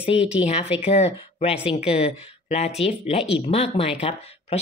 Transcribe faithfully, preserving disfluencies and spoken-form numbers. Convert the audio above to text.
ซี่ ทีฮาร์ฟเอเคอร์ แรซิงเกอร์ ลาจิฟ และอีกมากมายครับเพราะ